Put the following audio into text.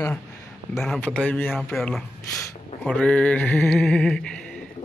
दाना पताई भी यहाँ पे आला। अरे।